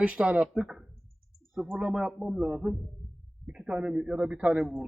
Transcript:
5 tane attık. Sıfırlama yapmam lazım. 2 tane mi ya da bir tane mi vurdum?